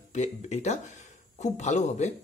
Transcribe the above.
এটা খুব ভালোভাবে।